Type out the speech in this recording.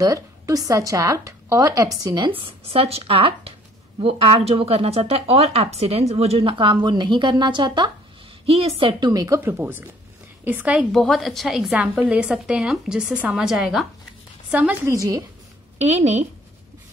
To such act or abstinence, such act वो act जो वो करना चाहता है, और एब्स्टिनेंस वो जो काम वो नहीं करना चाहता, he is said to make a proposal. इसका एक बहुत अच्छा एग्जाम्पल ले सकते हैं हम जिससे समझ आएगा। समझ लीजिए ए ने